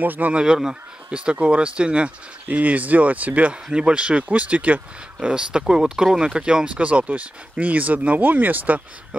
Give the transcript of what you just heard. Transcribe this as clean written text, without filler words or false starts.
Можно, наверное, из такого растения и сделать себе небольшие кустики с такой вот кроной, как я вам сказал. То есть не из одного места